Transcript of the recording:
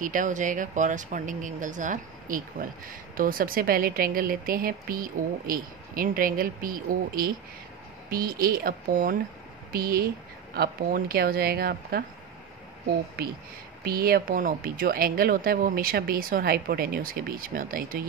Theta हो जाएगा, corresponding angles are equal. तो सबसे पहले ट्रायंगल लेते हैं POA। In triangle POA, PA upon क्या हो जाएगा आपका OP, PA upon OP। जो एंगल होता है वो हमेशा बेस और हाइपोटेन्यूज के बीच में होता है। तो ये।